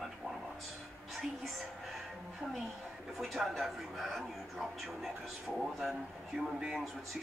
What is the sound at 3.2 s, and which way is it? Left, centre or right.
A man's voice, centre.